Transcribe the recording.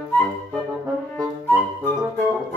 (no speech)